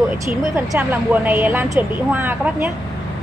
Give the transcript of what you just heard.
90% là mùa này lan chuẩn bị hoa các bác nhé.